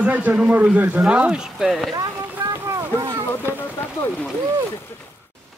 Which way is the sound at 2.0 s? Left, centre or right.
Right.